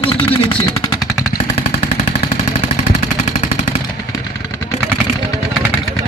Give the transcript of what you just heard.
প্রস্তুতি নিচ্ছে।